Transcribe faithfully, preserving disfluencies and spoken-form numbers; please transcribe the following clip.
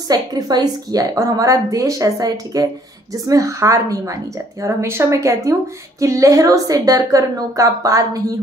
Sacrifice किया है। और हमारा देश ऐसा है, ठीक है, जिसमें हार नहीं मानी जाती। और हमेशा मैं कहती हूँ कि लहरों से डर कर नौका पार नहीं।